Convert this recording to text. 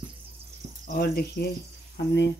और देखिए हमने।